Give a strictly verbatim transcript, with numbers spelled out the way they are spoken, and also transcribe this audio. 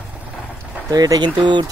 তো এটা কিন্তু।